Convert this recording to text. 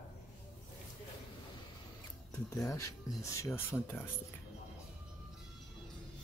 The dash is just fantastic.